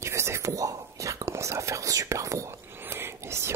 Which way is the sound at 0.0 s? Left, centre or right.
Right.